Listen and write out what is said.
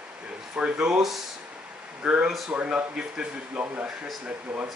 For those girls who are not gifted with long lashes like the ones